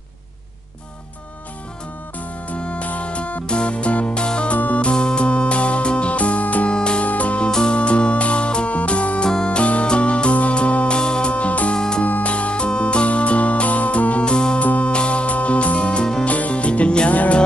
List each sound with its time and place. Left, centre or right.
2.1 s music: left
6.1 s music: left
6.7 s music: left
7.0 s music: left
7.7 s music: left
11.0 s music: left
11.3 s music: left
11.7 s music: left
12.2 s music: left
14.2 s music: left
14.6 s music: left
14.9 s music: left
16.3 s music: left